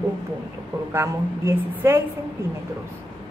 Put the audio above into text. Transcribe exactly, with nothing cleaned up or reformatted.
un punto. Colocamos dieciséis centímetros.